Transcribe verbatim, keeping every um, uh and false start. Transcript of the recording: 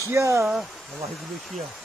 Ya. Vallahi güneşi ya.